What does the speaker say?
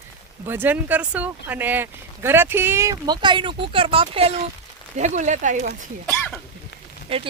ભજન કરશું અને ઘરેથી મકાઈનું કુકર બાફેલું ભેગું લેતા આવ્યા છીએ એટલે.